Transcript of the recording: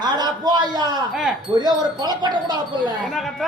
ஆடா போ ஐயா, ஒரே ஒரு கொலைப்பட்ட கூட அப்பல. என்ன கட்ட?